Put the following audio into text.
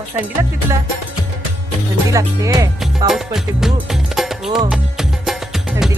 थंडी लागते तुला? थंडी लागते, पाऊस पडते खूप. हो, थंडी.